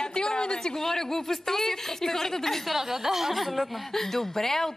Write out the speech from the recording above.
Отивам и да си говоря глупости и хората да ми се радват. Да. Абсолютно. Добре, от